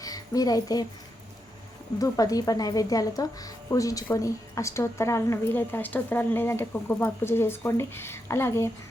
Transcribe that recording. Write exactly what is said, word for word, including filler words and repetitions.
మీరైతే ధూపదీప నైవేద్యాలతో పూజించుకొని అష్టోత్తరాలను వీలైతే అష్టోత్తరాలను, లేదంటే కుంకుమ పూజ చేసుకోండి. అలాగే.